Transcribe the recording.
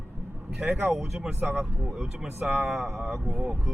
개가 오줌을 싸갖고 오줌을 싸고 그.